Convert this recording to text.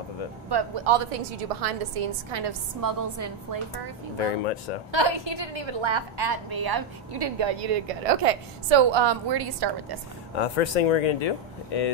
Of it. But all the things you do behind the scenes kind of smuggles in flavor, if you will. Very much so. You didn't even laugh at me. You did good. You did good. Okay, so where do you start with this one? First thing we're going to do is